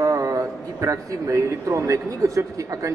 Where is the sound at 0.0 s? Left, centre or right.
Right.